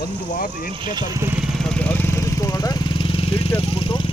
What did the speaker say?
ಒಂದು ವಾರದ 8ನೇ ತಾರೀಕು 10 ದಿವಸ ಒಳಗಡೆ ಸಿಲ್ಟ್ ಎತ್ಬಿಟ್ಟು.